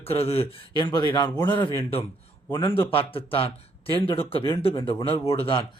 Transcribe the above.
இருக்கிறது என்பதை நான் உணர வேண்டும். உணர்ந்து பார்த்துத்தான் தேர்ந்தெடுக்க வேண்டும் என்ற உணர்வோடு தான்.